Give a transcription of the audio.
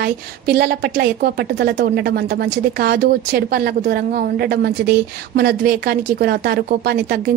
పిల్లల పట్ల ఎక్కువ పట్టుదలతో ఉండడం అంత మంచిది కాదు. చెడు పనులకు దూరంగా ఉండడం మంచిది. మనోద్వేగానికి గురవుతారు. కోపాన్ని తగ్గించు.